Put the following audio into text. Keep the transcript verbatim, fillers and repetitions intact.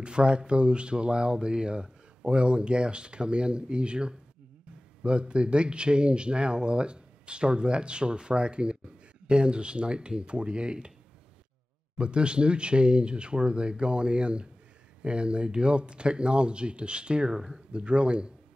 Frack those to allow the uh, oil and gas to come in easier. Mm-hmm. But the big change now, well, it started that sort of fracking in Kansas in nineteen forty-eight. But this new change is where they've gone in and they developed the technology to steer the drilling.